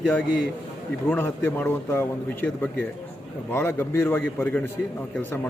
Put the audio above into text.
ರೀತಿಯಾಗಿ ಈ ಭ್ರೂಣ ಹತ್ಯೆ ಮಾಡುವಂಥ ಒಂದು ವಿಷಯದ ಬಗ್ಗೆ ಬಹಳ ಗಂಭೀರವಾಗಿ ಪರಿಗಣಿಸಿ ನಾವು ಕೆಲಸ.